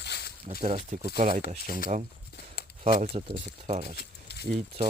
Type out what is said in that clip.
A teraz tylko kolajta ściągam. VLC to jest odtwarzacz. I co?